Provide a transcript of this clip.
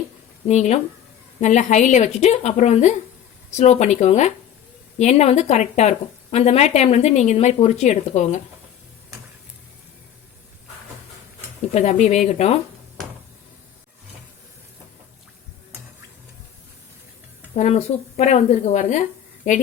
நீங்களும் நல்லா ஹையில் வச்சுட்டு அப்புறம் வந்து ஸ்லோ பண்ணிக்கோங்க. எண்ணெய் வந்து கரெக்டாக இருக்கும். அந்த மாதிரி டைமில் வந்து நீங்கள் இந்த மாதிரி பொரித்து எடுத்துக்கோங்க. இப்போ இது அப்படியே வேகட்டும். இப்போ நம்ம சூப்பராக வந்துருக்கு பாருங்க. ரெடி.